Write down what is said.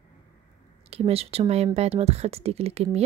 كما شفتوا معايا من بعد ما دخلت ديك الكمية.